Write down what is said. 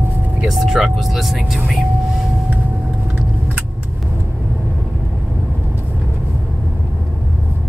I guess the truck was listening to me.